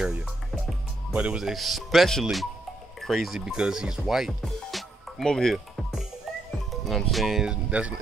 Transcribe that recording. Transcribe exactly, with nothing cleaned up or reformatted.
Area. But it was especially crazy because he's white. Come over here. You know what I'm saying? That's.